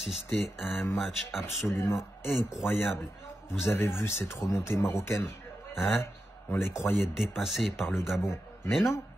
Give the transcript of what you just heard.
Assisté à un match absolument incroyable. Vous avez vu cette remontée marocaine, hein? On les croyait dépassés par le Gabon. Mais non.